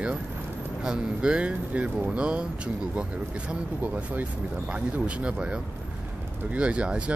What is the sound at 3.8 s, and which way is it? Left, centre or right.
Speech, right.